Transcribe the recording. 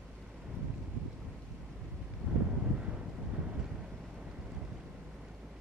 (no speech)